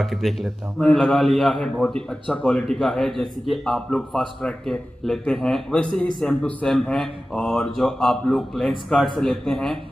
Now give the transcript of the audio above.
के देख लेता हूँ। मैंने लगा लिया है, बहुत ही अच्छा क्वालिटी का है, जैसे कि आप लोग फास्ट ट्रैक के लेते हैं वैसे ही same to same है। और जो आप लोग लेंसकार्ट से लेते हैं।